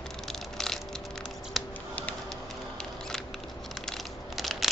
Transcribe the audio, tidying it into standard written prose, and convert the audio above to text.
(no speech)